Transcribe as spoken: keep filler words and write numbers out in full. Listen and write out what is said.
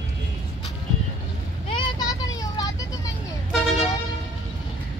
नहीं, का करें, रात तो नहीं है।